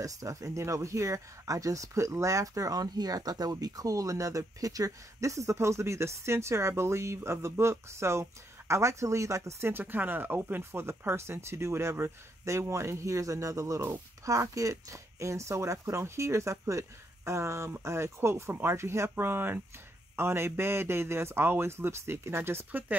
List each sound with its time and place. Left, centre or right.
0.0 s speech: right
9.7 s speech: right
22.7 s speech: right